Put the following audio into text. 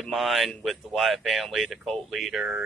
In mind with the Wyatt family, the cult leader.